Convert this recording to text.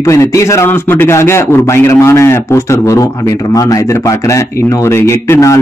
இப்போ இந்த டீசர் அனௌன்ஸ்மெண்ட்டுக்காக ஒரு பயங்கரமான போஸ்டர் வரும் அப்படின்ற மாதிரி நான் எதிர்பார்க்கிறேன். இன்னும் ஒரு 8 நாள்.